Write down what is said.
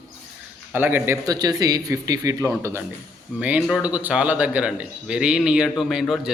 అలాగే డెప్త్ వచ్చేసి 50 ఫీట్లో ఉంటుందండి. మెయిన్ రోడ్డుకు చాలా దగ్గర అండి. Very near to main road.